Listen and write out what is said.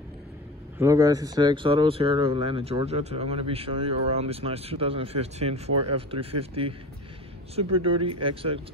Hello guys, it's X Autos here at Atlanta, Georgia. Today I'm going to be showing you around this nice 2015 Ford F-350 Super Duty.